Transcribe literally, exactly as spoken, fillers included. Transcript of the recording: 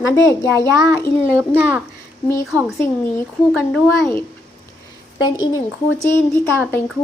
ณเดชน์ ญาญ่า in love หนัก มีของสิ่งนี้คู่กันด้วย เป็นอีกหนึ่งคู่จิ้นที่กลายมาเป็นคู่